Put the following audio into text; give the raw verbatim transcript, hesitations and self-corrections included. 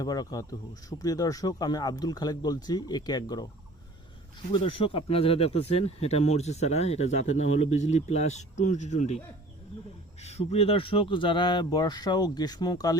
বারাকাতুহু। সুপ্রিয় দর্শক, আমি আব্দুল খালেক বলছি, একে এগ্রো। সুপ্রিয় দর্শক, আপনারা যারা দেখতেছেন এটা মরিচের চারা, এটা জাতের নাম হলো বিজলি plus twenty twenty. সুপ্রিয় দর্শক, যারা বর্ষা ও গ্রীষ্মকালীন।